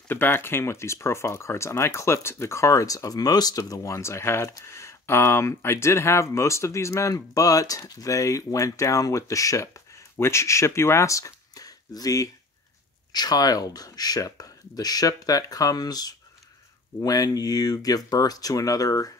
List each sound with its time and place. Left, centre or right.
0.1 s speech: left